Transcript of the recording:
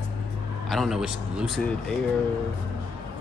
I don't know which Lucid Air.